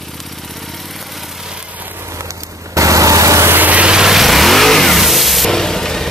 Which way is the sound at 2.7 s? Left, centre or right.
Right.